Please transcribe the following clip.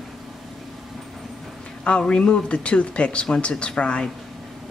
I'll remove the toothpicks once it's fried.